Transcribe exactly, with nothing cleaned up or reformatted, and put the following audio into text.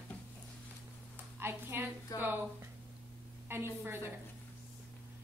I can't go any further.